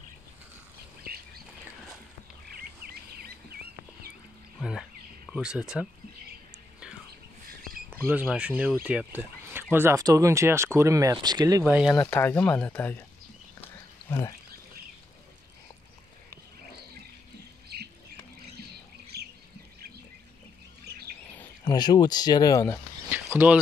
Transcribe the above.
Mana ko'rsatsam. Xullas mana shunday o'tyapti. Hozir avtoga uncha yaxshi ko'rinmayapti shekilli va yana tagi, mana tagi. Mana. Mana shu o'tish jarayoni. Xudo.